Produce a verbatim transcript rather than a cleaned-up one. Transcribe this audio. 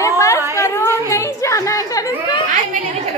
बस करो, नहीं जाना है घर इसको। आज मैं लेके चलो।